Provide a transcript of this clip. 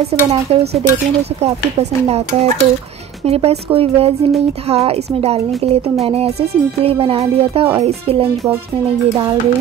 से बनाकर उसे देती हूँ तो उसे काफ़ी पसंद आता है। तो मेरे पास कोई वेज नहीं था इसमें डालने के लिए, तो मैंने ऐसे सिंपली बना दिया था और इसके लंच बॉक्स में मैं ये डाल रही हूँ।